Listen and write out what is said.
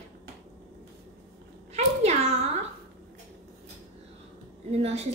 Hiya. And the milk's just